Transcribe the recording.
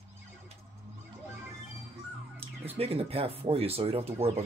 It's making the path for you so you don't have to worry about